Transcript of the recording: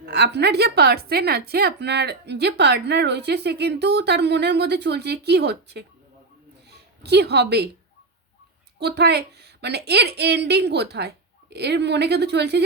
আপনার যে পার্সন আছে, আপনার যে পার্টনার রয়েছে, সে কিন্তু তার মনের মধ্যে চলছে কি হচ্ছে, কি হবে, কোথায়, মানে এর এন্ডিং কোথায়। এর মনে কিন্তু চলছে।